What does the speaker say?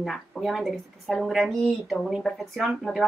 Obviamente que si te sale un granito o una imperfección no te va